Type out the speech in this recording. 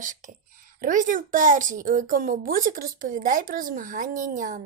Розділ перший, у якому Буцик розповідає про змагання нями.